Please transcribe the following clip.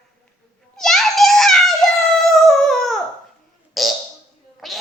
Я вмираю!